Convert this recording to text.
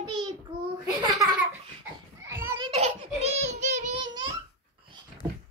Piku.